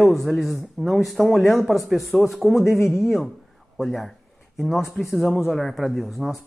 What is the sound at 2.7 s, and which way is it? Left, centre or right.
Speech, left.